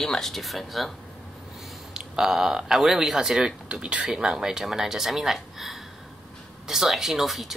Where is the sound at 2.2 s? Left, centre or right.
Centre.